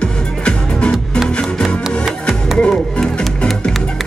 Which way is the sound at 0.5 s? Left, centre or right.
Centre.